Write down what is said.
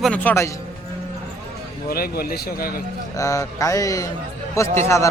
पण सोडायची? बोलाय बोलल्याशिवाय काय करतो? काय 35,000.